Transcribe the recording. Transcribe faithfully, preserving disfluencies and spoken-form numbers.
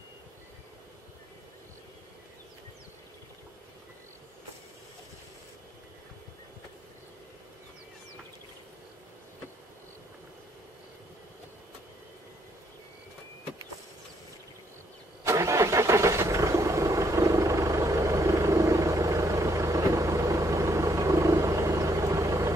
(no speech)